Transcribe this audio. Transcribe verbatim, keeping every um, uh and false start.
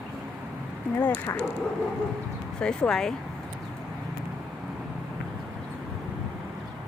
นี่เลยค่ะ สวยๆ